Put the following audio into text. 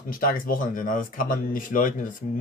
Ein starkes Wochenende, ne? Das kann man nicht leugnen, das